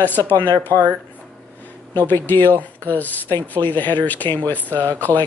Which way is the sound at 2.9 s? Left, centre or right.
Left.